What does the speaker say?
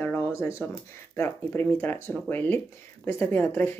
rosa, insomma, però i primi tre sono quelli. Questa qui ha tre.